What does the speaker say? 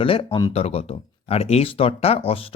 অন্তর্গত। আর এই স্তরটা অষ্টম।